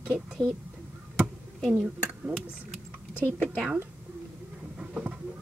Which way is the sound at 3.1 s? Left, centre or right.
Left.